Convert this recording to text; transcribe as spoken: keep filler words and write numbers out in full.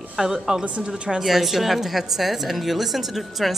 I'll, I'll listen to the translation. Yes, you'll have the headset and you listen to the translation.